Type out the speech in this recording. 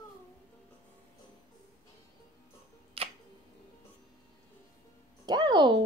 Go.